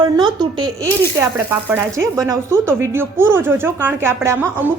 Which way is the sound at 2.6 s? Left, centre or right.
Right.